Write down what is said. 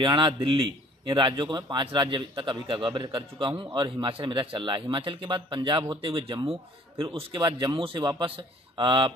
हरियाणा, दिल्ली, इन राज्यों को मैं 5 राज्य तक अभी कवर कर चुका हूं और हिमाचल मेरा चल रहा है। हिमाचल के बाद पंजाब होते हुए जम्मू, फिर उसके बाद जम्मू से वापस।